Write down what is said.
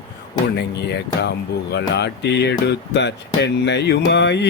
ഉണങ്ങിയ കാമ്പുകളാട്ടിയെടുത്താൽ എണ്ണയുമായി.